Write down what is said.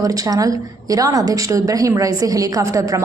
Our channel. Iran అధ్యక్షుడు Ibrahim Raisi helicopter.